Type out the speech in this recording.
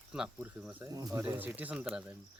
Nagpur famous आहे, orange city संत्र्याचं आहे.